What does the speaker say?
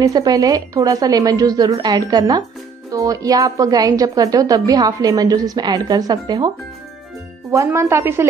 से पहले थोड़ा सा लेमन जूस ज़रूर ऐड करना, तो या आप ग्राइंड जब करते हो तब भी half lemon juice इसमें ऐड कर सकते हो। 1 मंथ आप इसे।